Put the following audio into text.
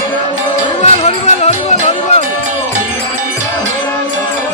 হরিবল হরিবল হরিবল হরিবল।